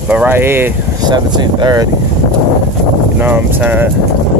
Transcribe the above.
But right here, 1730. You know what I'm saying?